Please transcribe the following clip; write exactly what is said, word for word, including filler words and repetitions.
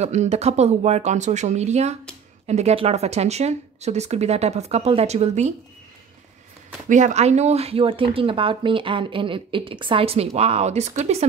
The couple who work on social media and they get a lot of attention. So this could be that type of couple that you will be. We have, I know you are thinking about me and, and it, it excites me. Wow, this could be some.